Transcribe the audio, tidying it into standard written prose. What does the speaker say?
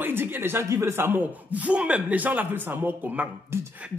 Il dit qu'il y a les gens qui veulent sa mort. Vous-même, les gens là veulent sa mort comment?